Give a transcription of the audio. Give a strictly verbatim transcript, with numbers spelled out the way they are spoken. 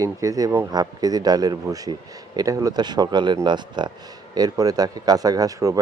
তিন কেজি এবং half KG ডালের ভুসি। এটা হলো তার সকালের নাস্তা। এরপরে তাকে কাঁচা ঘাস।